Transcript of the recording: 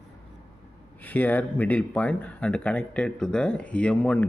Here middle point and connected to the M1